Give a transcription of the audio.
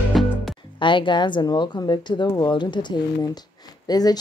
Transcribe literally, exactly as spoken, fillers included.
Hi guys, and welcome back to the World Entertainment. There's a